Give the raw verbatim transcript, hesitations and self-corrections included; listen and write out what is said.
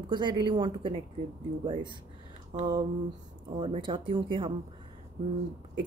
Because I really want to connect with you guys और मैं चाहती हूँ कि हम एक।